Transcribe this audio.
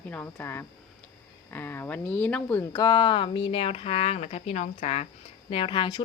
พี่น้องจ๋า วันนี้น้องบึงก็มีแนวทางนะคะ พี่น้องจ๋าแนวทางชุด